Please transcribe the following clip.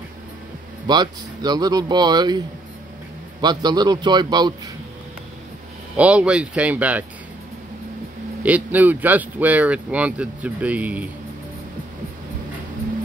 But the little toy boat always came back. It knew just where it wanted to be.